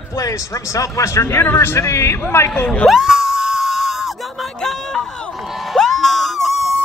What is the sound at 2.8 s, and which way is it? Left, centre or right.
Screaming, centre.